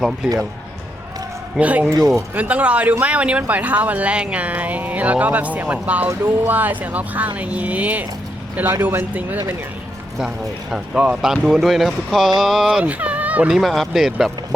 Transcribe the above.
ร้อมเพรียง งงๆอยู่ มันต้องรอดูไม่วันนี้มันปล่อยท่าวันแรกไง แล้วก็แบบเสียงมันเบาด้วย เสียงรอบข้างอะไรอย่างนี้ เดี๋ยวเราดูมันจริงว่าจะเป็นไง ได้ค่ะ ก็ตามดูกันด้วยนะครับทุกคน วันนี้มาอัปเดตแบบ